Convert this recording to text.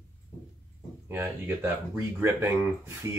Yeah, you get that re-gripping feel.